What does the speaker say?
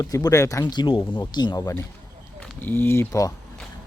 สิบ่ได้เอาถังกิโลพุ่นว่ากิ้งเอาบัดนี้ อีพอ